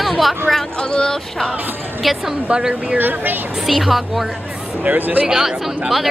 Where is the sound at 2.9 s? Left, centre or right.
Right.